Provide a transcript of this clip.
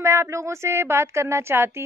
मैं आप लोगों से बात करना चाहती।